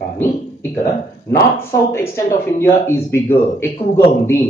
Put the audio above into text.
కానీ ఇక్కడ north south extent of India is bigger, ఎక్కువగా ఉంది.